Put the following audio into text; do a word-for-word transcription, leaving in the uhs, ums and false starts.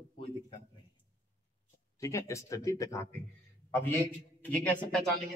कोई दिक्कत नहीं, ठीक है, स्थिति दिखाते हैं। अब ये ये कैसे पहचानेंगे?